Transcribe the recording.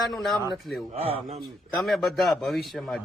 નામ નથી લેવું. તમે બધા ભવિષ્યમાં.